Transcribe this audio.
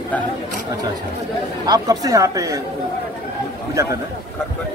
अच्छा, आप कब से यहाँ पे पूजा कर रहे हैं?